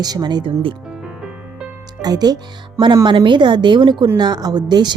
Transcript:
అనేది ఉంది. అయితే మనం మన మీద దేవునికున్న ఆ ఉద్దేశం.